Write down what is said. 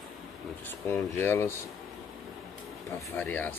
A gente esconde elas pra variar.